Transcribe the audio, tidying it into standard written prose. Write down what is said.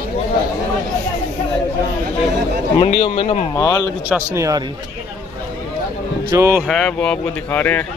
मंडियों में ना माल की चस नहीं आ रही, जो है वो आपको दिखा रहे हैं।